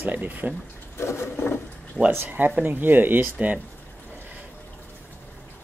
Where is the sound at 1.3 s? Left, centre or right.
Left.